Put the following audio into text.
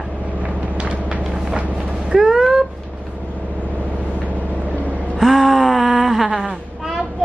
Coop. Ah.